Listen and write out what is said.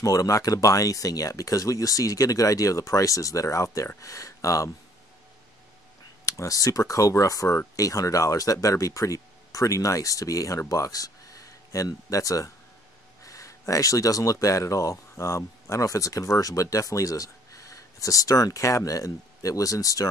Mode. I'm not going to buy anything yet because what you see, you get a good idea of the prices that are out there. A SuperCobra for $800. That better be pretty nice to be $800. And that actually doesn't look bad at all. I don't know if it's a conversion, but definitely is it's a Stern cabinet, and it was in